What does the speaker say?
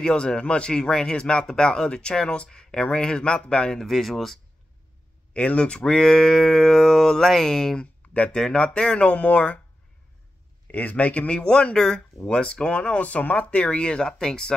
Videos and as much he ran his mouth about other channels and ran his mouth about individuals, it looks real lame that they're not there no more. It's making me wonder what's going on. So my theory is, I think